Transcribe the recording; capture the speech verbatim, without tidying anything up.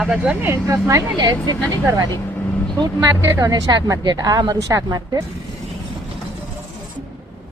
આ બાજુ ને એન્ટ્રન્સમાં આવે ને, એક્ઝિટ નથી કરવાની. ફ્રૂટ માર્કેટ અને શાક માર્કેટ. આ અમારું શાક માર્કેટ.